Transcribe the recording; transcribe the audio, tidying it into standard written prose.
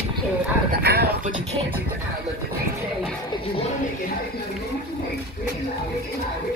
Out of the aisle, but you can't take the aisle of the DJ. If you wanna make it hype, now the moment to waste. Make it loud, make it loud.